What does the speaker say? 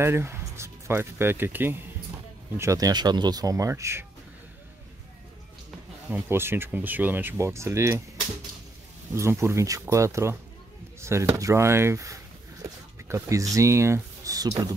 Five pack aqui. A gente já tem achado nos outros Walmart. Um postinho de combustível da Matchbox ali. Zoom por 24, ó. Série Drive. Picapezinha. Super do